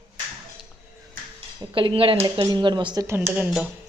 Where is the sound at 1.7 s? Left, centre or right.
Right; by 3.7 s centre.